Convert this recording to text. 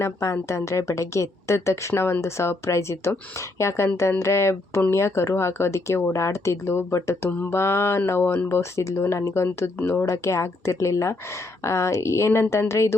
ಏನಪ್ಪ ಅಂತಂದರೆ ಬೆಳಗ್ಗೆ ಎದ್ದ ತಕ್ಷಣ ಒಂದು ಸರ್ಪ್ರೈಸ್ ಇತ್ತು. ಯಾಕಂತಂದರೆ ಪುಣ್ಯ ಕರು ಹಾಕೋದಕ್ಕೆ ಓಡಾಡ್ತಿದ್ಲು, ಬಟ್ ತುಂಬ ನೋವು ಅನುಭವಿಸ್ತಿದ್ಲು. ನನಗಂತೂ ನೋಡೋಕ್ಕೆ ಆಗ್ತಿರಲಿಲ್ಲ. ಏನಂತಂದರೆ ಇದು.